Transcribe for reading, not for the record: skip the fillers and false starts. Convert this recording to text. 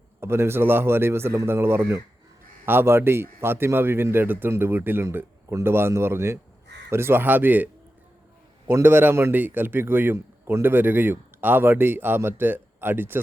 അപ്പോൾ നബി സല്ലല്ലാഹു അലൈഹി വസല്ലം തങ്ങൾ പറഞ്ഞു, ആ വടി ഫാത്തിമ ബീവിന്റെ അടുത്തുണ്ട്, വീട്ടിലുണ്ട്, കൊണ്ടുവാ എന്ന് പറഞ്ഞ് ഒരു സ്വഹാബിയെ കൊണ്ടുവരാൻ വേണ്ടി കൽപ്പിക്കുകയും കൊണ്ടുവരികയും ആ വടി ആ മറ്റേ അടിച്ച